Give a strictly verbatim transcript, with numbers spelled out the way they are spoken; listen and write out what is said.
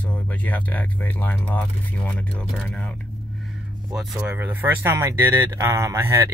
So, but you have to activate line lock if you want to do a burnout whatsoever. The first time I did it, um, I had